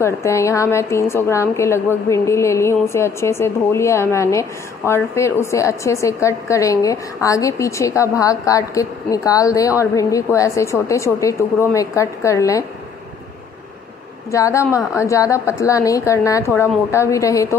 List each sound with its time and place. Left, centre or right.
0.0 s a woman's voice: centre
14.3 s a woman's voice: centre